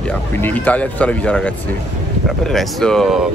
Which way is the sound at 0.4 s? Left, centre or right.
Centre.